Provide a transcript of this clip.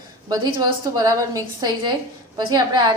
બધી જ વસ્તુ બરાબર મિક્સ થઈ જાય પછી આપણે આ